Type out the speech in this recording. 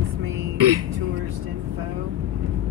Me tourist info.